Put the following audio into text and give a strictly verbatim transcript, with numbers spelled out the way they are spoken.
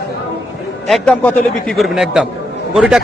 একদম কত হলে বিক্রি করবেন? একদম গরুটা।